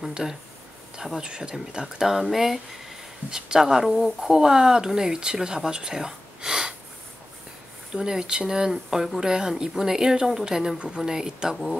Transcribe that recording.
부분들 잡아주셔야 됩니다. 그 다음에 십자가로 코와 눈의 위치를 잡아주세요. 눈의 위치는 얼굴의 한 2분의 1 정도 되는 부분에 있다고.